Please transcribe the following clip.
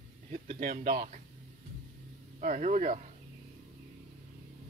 Hit the damn dock. All right, here we go.